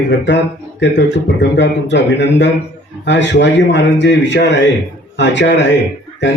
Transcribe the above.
करतात ते तर प्रथमतः तुमचं अभिनंदन. हा शिवाजी महाराजांचे विचार आहे, आचार आहे. त्यांनी.